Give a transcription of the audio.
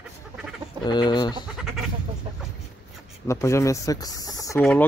Na poziomie seksuologii.